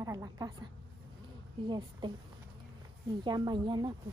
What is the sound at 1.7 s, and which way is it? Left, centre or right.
Speech, centre.